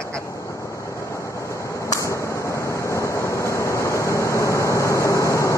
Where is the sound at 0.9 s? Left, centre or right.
Left.